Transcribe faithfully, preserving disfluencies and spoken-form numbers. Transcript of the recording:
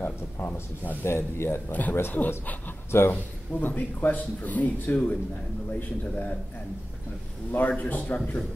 Got the promise he's not dead yet, like the rest of us. So. Well, the big question for me, too, in, in relation to that and kind of larger structure.